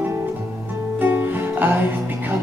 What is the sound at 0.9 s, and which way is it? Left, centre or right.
Music, right.